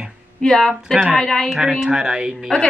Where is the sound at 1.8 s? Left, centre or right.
Centre.